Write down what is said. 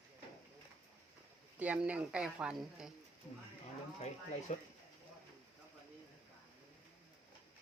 เตรียมนึ่งไก่ขวัญ เอาลงไปไลฟ์สด